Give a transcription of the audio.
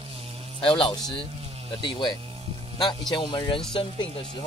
还有老师的地位。那以前我们人生病的时候。